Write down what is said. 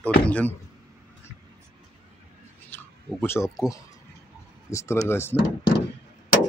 Petrol engine वो कुछ आपको इस तरह का इसमें।